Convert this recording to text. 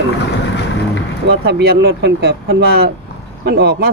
ว่าทะเบียนรถเพิ่นก็เพิ่นว่ามันออกมา